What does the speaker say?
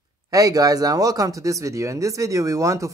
Hey guys, and welcome to this video. In this video we want to